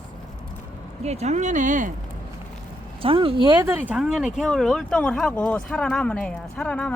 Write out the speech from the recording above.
이게 작년에 얘들이 작년에 겨울 월동을 하고 살아남은 애야. 살아남은.